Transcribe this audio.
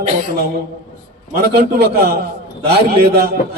పోతున్నాము, మనకంటూ ఒక దారి లేదా?